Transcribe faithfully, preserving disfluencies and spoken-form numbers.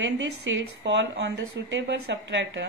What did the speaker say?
When these seeds fall on the suitable substratum.